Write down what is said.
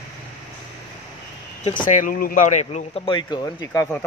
Chiếc xe luôn luôn bao đẹp luôn, tắp bi cửa anh chị coi phần.